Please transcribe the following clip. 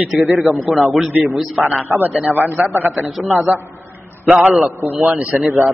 Itti gad ergamu kun haa guldeemu isfaanaa qabatanii afaan isaa dhaqatanii sunnaa isaa la'allakum waan isanirraa.